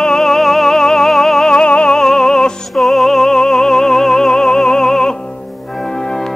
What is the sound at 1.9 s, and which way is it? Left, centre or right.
Music, centre.